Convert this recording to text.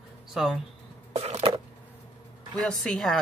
So we'll see how